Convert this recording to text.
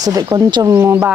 కొంచెం.